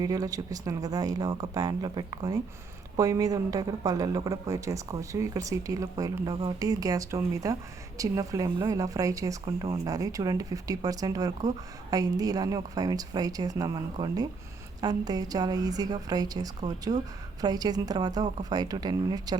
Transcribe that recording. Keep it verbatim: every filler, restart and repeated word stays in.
వీడియోలో చూపిస్తున్నాను కదా, ఇలా ఒక ప్యాన్లో పెట్టుకొని పొయ్యి మీద ఉంటే కూడా పళ్ళల్లో కూడా పొయ్యి చేసుకోవచ్చు. ఇక్కడ సిటీలో పొయ్యిలు ఉండవు కాబట్టి గ్యాస్ స్టవ్ మీద చిన్న ఫ్లేమ్లో ఇలా ఫ్రై చేసుకుంటూ ఉండాలి. చూడండి, ఫిఫ్టీ పర్సెంట్ వరకు అయింది. ఇలానే ఒక five minutes fry చేసినాం అనుకోండి, అంతే, చాలా ఈజీగా ఫ్రై చేసుకోవచ్చు. ఫ్రై చేసిన తర్వాత ఒక five to ten minutes.